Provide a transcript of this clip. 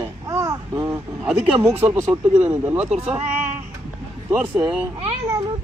ಅದಕ್ಕೆ ಮೂಗ್ ಸ್ವಲ್ಪ ಸೊಟ್ಟಗಿದೆ ನಿಂದಲ್ವಾ? ತೋರ್ಸು, ತೋರ್ಸೆ. ನಾನು.